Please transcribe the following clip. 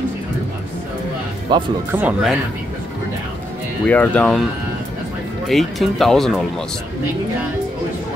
Buffalo, come on, man. We are down 18,000 almost.